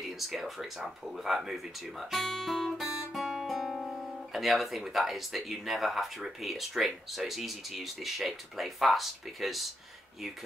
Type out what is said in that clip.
Scale, for example, without moving too much. And the other thing with that is that you never have to repeat a string, so it's easy to use this shape to play fast because you